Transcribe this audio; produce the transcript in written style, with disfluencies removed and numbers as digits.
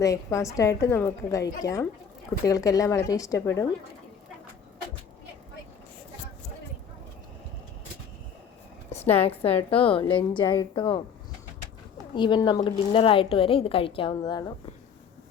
ബ്രേക്ക്ഫാസ്റ്റായിട്ട് നമുക്ക് കഴിക്കാം. കുട്ടികൾക്കെല്ലാം വളരെ ഇഷ്ടപ്പെടും. സ്നാക്സായിട്ടോ ലഞ്ചായിട്ടോ ഈവൻ നമുക്ക് ഡിന്നറായിട്ട് വരെ ഇത് കഴിക്കാവുന്നതാണ്.